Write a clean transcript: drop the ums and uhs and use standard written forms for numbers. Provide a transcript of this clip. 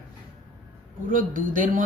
পুরো দুধের মতো।